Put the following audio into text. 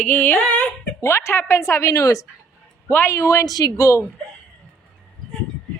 You? What happened, Sabinus? Why you and she go?